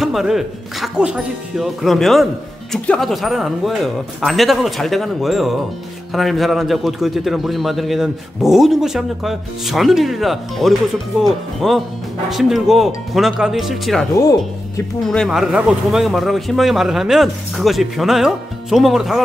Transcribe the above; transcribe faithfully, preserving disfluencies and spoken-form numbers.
말을 갖고 사십시오. 그러면 죽다가도 살아나는 거예요. 안 되다가도 잘 돼가는 거예요. 하나님 사랑하는 자 곧 그 뜻대로 부르심 받는 게는 모든 것이 합력하여 선을 이루리라. 어렵고 슬프고 어? 힘들고 고난 가운데 있을지라도 기쁨으로의 말을 하고 소망의 말을 하고 희망의 말을 하면 그것이 변하여 소망으로 다가.